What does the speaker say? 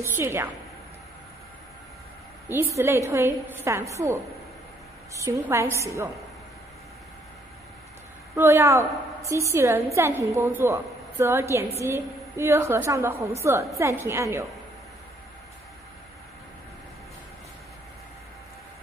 续量，以此类推，反复循环使用。若要机器人暂停工作，则点击预约盒上的红色暂停按钮。